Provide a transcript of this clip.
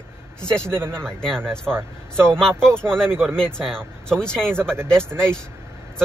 She said she live in, I'm like, damn, that's far. So my folks won't let me go to Midtown. So we changed up like the destination. So